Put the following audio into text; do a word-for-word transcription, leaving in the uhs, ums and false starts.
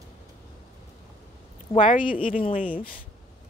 Why are you eating leaves?